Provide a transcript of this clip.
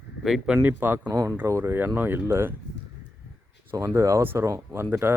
Wait பண்ணி பார்க்கணுன்ற ஒரு எண்ணம் இல்லை. ஸோ வந்து அவசரம் வந்துட்டால்.